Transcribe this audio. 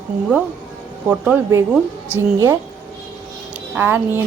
কুমড়ো, পটল, বেগুন, ঝিঙ্গে আর নিয়ে।